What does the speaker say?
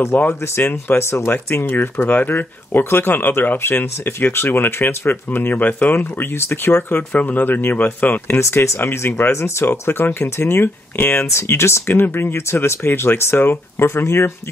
Log this in by selecting your provider, or click on other options if you actually want to transfer it from a nearby phone, or use the QR code from another nearby phone. In this case, I'm using Verizon, so I'll click on continue, and you're just going to bring you to this page like so, where from here you